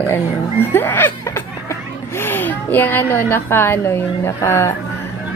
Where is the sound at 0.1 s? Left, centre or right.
Left.